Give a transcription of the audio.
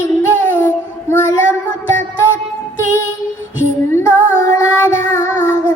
മലർമുറ്റത്തെത്തി ഹിന്ദോളരാഗം.